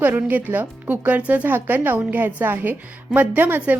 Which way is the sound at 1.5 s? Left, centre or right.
Right.